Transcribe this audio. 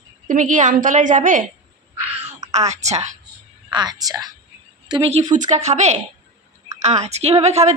তুমি কি আমতলায় যাবে? আচ্ছা আচ্ছা। তুমি কি ফুচকা খাবে? আচ্ছা, কীভাবে খাবে?